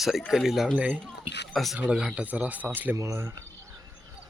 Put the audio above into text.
सायकली लावले आहे. असं थोडा घाटाचा रस्ता असल्यामुळं.